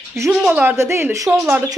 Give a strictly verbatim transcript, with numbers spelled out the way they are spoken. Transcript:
Jumbo'larda değil de şovlarda.